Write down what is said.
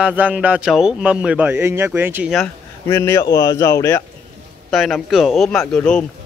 Đa răng đa chấu, mâm 17 inch nhé quý anh chị nhá. Nguyên liệu dầu đấy ạ. Tay nắm cửa ốp mạ chrome.